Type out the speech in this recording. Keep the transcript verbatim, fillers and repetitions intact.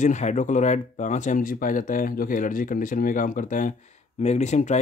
Hydrochloride पाँच M G पाया जाता है जो कि एलर्जी कंडीशन में काम करता है। Magnesium try.